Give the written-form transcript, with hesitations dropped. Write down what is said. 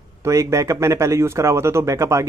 तो एक बैकअप मैंने पहले यूज़ करा हुआ था तो बैकअप आ गया।